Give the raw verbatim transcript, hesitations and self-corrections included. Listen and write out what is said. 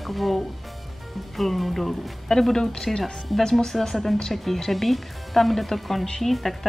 Takovou vlnu dolů. Tady budou tři řasy. Vezmu si zase ten třetí hřebík, tam, kde to končí, tak.